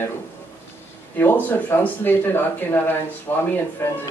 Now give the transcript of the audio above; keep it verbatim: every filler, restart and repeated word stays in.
Nehru. He also translated R K. Narayan's Swami and Friends.